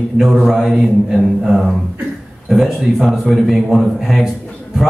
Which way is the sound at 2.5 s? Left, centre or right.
Centre.